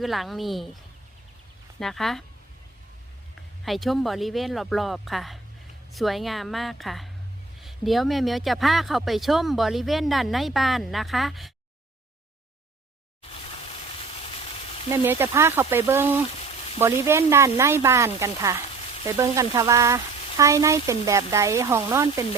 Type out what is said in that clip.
หลังนี้ นะคะ ให้ชมบริเวณรอบๆค่ะ สวยงามมากค่ะ เดี๋ยวแม่เหมียวจะพาเขาไปชมบริเวณด้านในบ้านนะคะ แม่เหมียวจะพาเขาไปเบิงบริเวณด้านในบ้านกันค่ะ ไปเบิงกันค่ะว่าภายในเป็นแบบใดห้องนอนเป็น